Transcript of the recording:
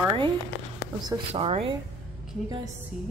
I'm so sorry. Can you guys see?